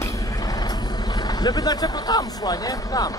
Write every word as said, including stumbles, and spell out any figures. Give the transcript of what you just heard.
Żeby naczepa tam szła, nie? Tam.